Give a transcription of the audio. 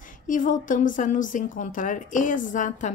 E voltamos a nos encontrar exatamente.